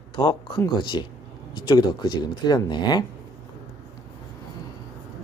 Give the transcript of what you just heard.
더 큰 거지. 이쪽이 더 크지. 그러면 틀렸네.